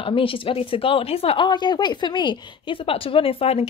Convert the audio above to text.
I mean, she's ready to go. And he's like, oh yeah, wait for me. He's about to run inside and